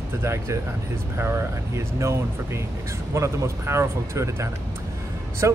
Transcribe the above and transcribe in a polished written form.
the Dagda and his power, and he is known for being one of the most powerful Tuatha Dé Danann. So